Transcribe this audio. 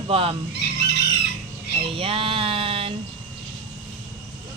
Bomb. Ayan.